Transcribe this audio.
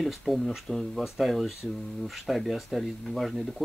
Вспомнил, что осталось в штабе, остались важные документы.